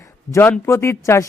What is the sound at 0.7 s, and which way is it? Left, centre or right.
Speech, left.